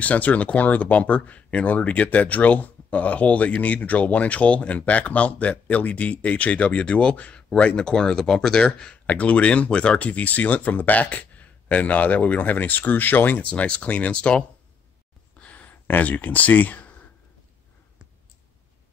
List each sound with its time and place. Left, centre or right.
0.0 s speech: left
13.4 s speech: centre
15.3 s a sound: left